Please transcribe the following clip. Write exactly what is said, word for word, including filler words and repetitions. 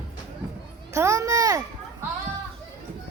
Tamam mı?